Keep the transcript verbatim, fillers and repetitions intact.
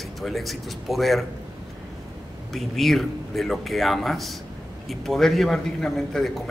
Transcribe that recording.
El éxito es poder vivir de lo que amas y poder llevar dignamente de comer.